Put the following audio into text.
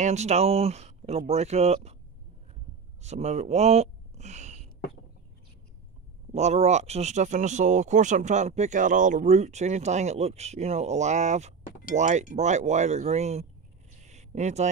Sandstone, it'll break up. Some of it won't. A lot of rocks and stuff in the soil. Of course, I'm trying to pick out all the roots, anything that looks, you know, alive, white, bright white or green. Anything.